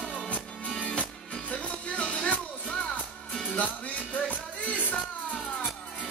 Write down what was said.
Segundo piano tenemos a David Tecladista.